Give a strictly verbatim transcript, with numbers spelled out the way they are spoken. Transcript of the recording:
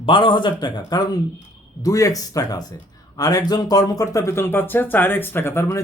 বারো হাজার টাকা, কারণ দুই এক্স টাকা আছে। আর একজন কর্মকর্তা বেতন পাচ্ছে চার এক্স টাকা, তার মানে।